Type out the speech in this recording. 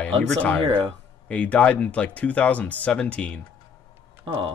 And he retired. Hero. He died in like 2017. Oh.